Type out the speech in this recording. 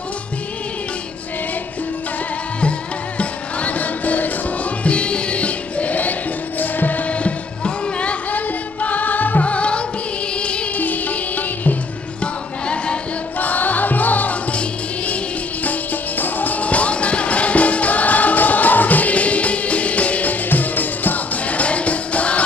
روپی ویکھ کے، آنند روپی ویکھ کے، ہوں محل پاواں گی، ہوں محل پاواں گی، ہوں محل پاواں گی۔